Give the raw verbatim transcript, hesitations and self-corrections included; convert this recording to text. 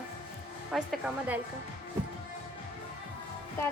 Ось така моделька.